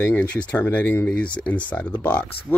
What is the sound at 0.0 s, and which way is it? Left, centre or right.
Speech, left.